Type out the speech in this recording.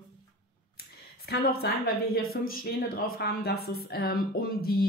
Es kann auch sein, weil wir hier 5 Schwäne drauf haben, dass es um die